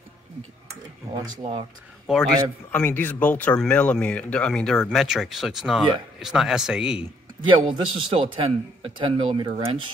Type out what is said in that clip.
Well, it's locked. Well, are these, I mean, these bolts are millimeter. I mean, they're metric, so it's not, it's not SAE. Yeah, well, this is still a 10 millimeter wrench.